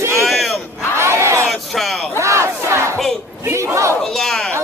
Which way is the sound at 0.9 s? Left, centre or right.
Right.